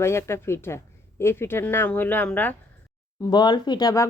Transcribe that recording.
একটা পিঠা। এই পিঠার নাম হলো আমরা বল পিঠা বা।